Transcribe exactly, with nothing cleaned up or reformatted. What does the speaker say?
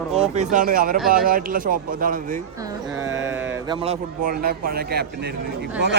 ഓഫീസാണ്, അവരുടെ ഭാഗമായിട്ടുള്ള ഷോപ്പ് ഇതാണിത്. ഏർ ഇത് നമ്മളെ ഫുട്ബോളിന്റെ പഴയ ക്യാപ്റ്റൻ ആയിരുന്നു. ഇപ്പൊ.